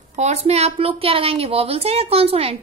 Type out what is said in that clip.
Horse में आप लोग क्या लगाएंगे, वॉवल्स है या कॉन्सोनेंट?